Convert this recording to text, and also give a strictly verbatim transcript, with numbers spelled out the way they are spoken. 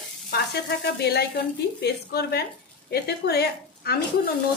পাশে থাকা বেল আইকনটি প্রেস করবেন, এতে করে আমি কোনো